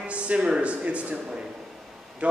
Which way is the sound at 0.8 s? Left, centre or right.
Right.